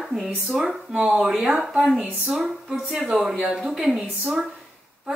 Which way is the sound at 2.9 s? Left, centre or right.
Right.